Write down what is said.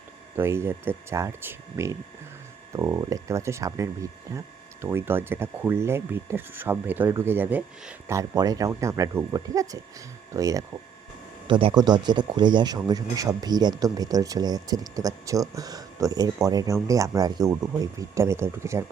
তো এই যে হচ্ছে চার্চ মেন। তো দেখতে পাচ্ছ সামনের ভিড়টা। তো ওই দরজাটা খুললে ভিড়টা সব ভেতরে ঢুকে যাবে, তারপরের রাউন্ডে আমরা ঢুকবো, ঠিক আছে? তো এই দেখো, তো দেখো দরজাটা খুলে যাওয়ার সঙ্গে সঙ্গে সব ভিড় একদম ভেতরে চলে যাচ্ছে, দেখতে পাচ্ছ। তো এর পরের রাউন্ডে আমরা আর কি উঠবো, এই ভিড়টা ভেতরে ঢুকে যাওয়ার।